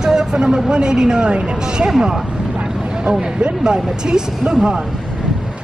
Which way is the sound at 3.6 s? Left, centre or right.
Centre.